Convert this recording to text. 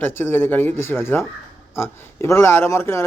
Touch ചെയ്ത് കഴിഞ്ഞിട്ടാണെങ്കിൽ just കാണിച്ചാൽ ഇവിടെയുള്ള ആരോ മാർക്കിന്.